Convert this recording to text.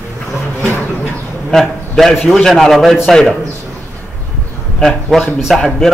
ها ده effusion على ال right side، ها واخد مساحة كبيرة.